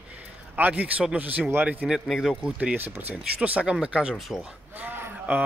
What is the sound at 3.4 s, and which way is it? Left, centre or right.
Speech, right.